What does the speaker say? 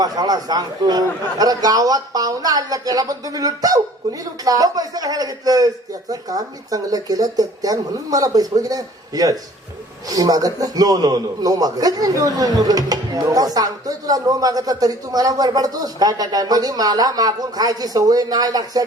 कशाला सांगतो? अरे, गावात पाहुणा आणला, त्याला पण तुम्ही लुटताव. कुणी लुटला? मग पैसे कशाला घेतलेस? त्याचं काम मी चांगलं केलं त्या म्हणून मला पैसे गेले. येस. मी मागत नाही. No, no, no. No मागत. कधी no, no, no करतो? काय सांगतोय तुला, नो मागत तरी तू मला बडबडतोस. काय काय काय? म्हणजे मला मागून खायची सवय नाही, लक्षात.